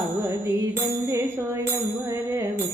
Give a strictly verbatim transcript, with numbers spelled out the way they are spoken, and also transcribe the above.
പാർവതി തന്റെ സ്വയംവരവും.